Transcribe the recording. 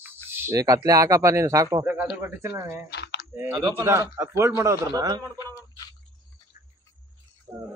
ಏ ಕತ್ಲೆ ಹಾಕಪ್ಪ ನೀನು ಸಾಕು. ಅದು ಫೋಲ್ಡ್ ಮಾಡೋದ್ರನ್ನ.